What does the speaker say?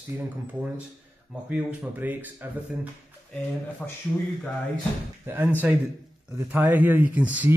Steering components, my wheels, my brakes, everything. And if I show you guys the inside of the tyre here, you can see.